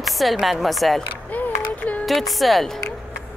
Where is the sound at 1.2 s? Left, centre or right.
Left.